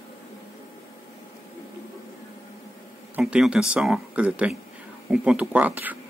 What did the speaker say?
Não tem tensão, ó, quer dizer, tem 1.4.